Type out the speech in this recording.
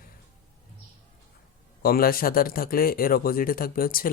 কমলার সাদা থাকলে এর অপোজিটে থাকবে হচ্ছে।